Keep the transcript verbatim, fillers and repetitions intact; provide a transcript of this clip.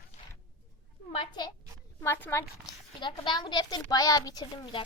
Mate. Matematik. Bir dakika, ben bu defteri bayağı bitirdim, bir dakika.